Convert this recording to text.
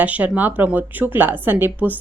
Sharma, Pramod Shukla, Sandeep.